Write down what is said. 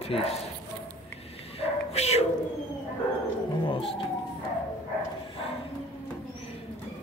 Face. Almost.